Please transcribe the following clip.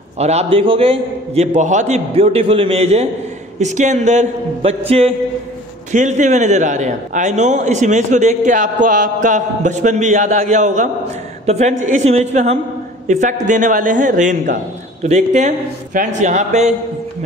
और आप देखोगे ये बहुत ही ब्यूटीफुल इमेज है। इसके अंदर बच्चे खेलते हुए नजर आ रहे हैं। I know इस इमेज को देख के आपको आपका बचपन भी याद आ गया होगा। तो फ्रेंड्स, इस इमेज पे हम इफेक्ट देने वाले हैं रेन का। तो देखते हैं फ्रेंड्स, यहाँ पे।